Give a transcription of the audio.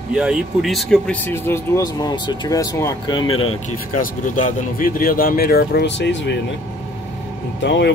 E aí por isso que eu preciso das duas mãos. Se eu tivesse uma câmera que ficasse grudada no vidro, ia dar melhor para vocês verem, né? Então eu